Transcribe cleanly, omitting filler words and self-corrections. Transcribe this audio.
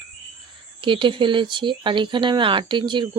কেটে ফেলেছি। আর এখানে আমি 8 ইঞ্চির।